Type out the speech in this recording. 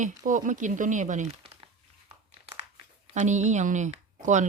โปะมากินตัวนี้บ่นี่ อันนี้อีหยังนี่ก้อน